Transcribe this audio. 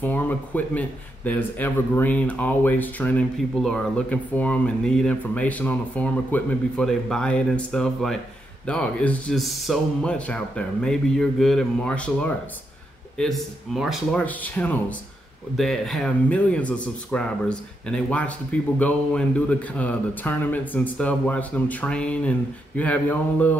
Farm equipment that's evergreen, always trending. People are looking for them and need information on the farm equipment before they buy it and stuff. Like, dog, it's just so much out there. Maybe you're good at martial arts. It's martial arts channels that have millions of subscribers, and they watch the people go and do the tournaments and stuff, watch them train, and you have your own little